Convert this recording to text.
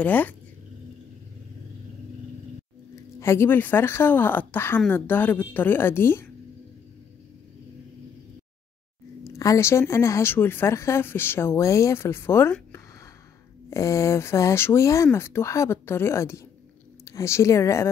الفراخ. هجيب الفرخة وهقطعها من الظهر بالطريقة دي، علشان أنا هشوي الفرخة في الشواية في الفرن، فهشويها مفتوحة بالطريقة دي. هشيل الرقبة.